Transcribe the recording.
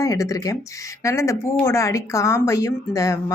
எடுத்திருக்கேன். நல்லா இந்த பூவோட அடி காம்பையும் இந்த